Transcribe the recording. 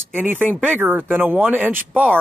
Anything bigger than a 1-inch bar.